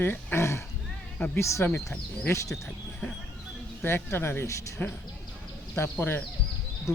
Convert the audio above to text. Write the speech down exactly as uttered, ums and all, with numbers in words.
বিশ্রামে থাকবে, রেস্টে থাকবে। হ্যাঁ, তো একটানা রেস্ট। হ্যাঁ, তারপরে।